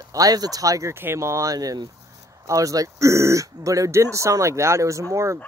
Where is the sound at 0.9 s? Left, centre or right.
Right.